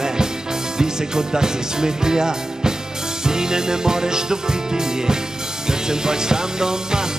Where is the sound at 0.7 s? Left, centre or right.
Right.